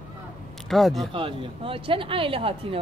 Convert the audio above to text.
قادیە. قادیە. چەند عایلە هاتینە؟